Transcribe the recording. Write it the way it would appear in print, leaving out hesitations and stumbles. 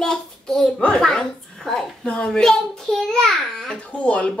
Läskig Var det? Bajskorv. Nu har vi Den kräks. Ett hål.